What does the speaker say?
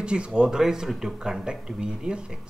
Which is authorized to conduct various.